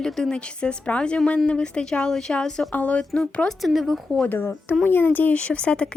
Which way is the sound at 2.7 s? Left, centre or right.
Left.